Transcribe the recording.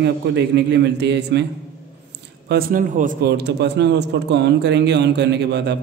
आपको देखने के लिए मिलती है इसमें। पर्सनल हॉटस्पॉट, तो पर्सनल हॉटस्पॉट को ऑन करेंगे। ऑन करने के बाद आप।